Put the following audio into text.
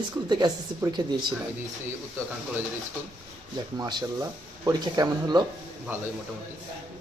School থেকে SSC পরীক্ষা দিয়েছিলেন? আমি দিয়েছি উত্তরাখণ্ড কলেজের স্কুল। যাক, মাশাআল্লাহ। পরীক্ষা কেমন হলো? ভালোই মোটামুটি।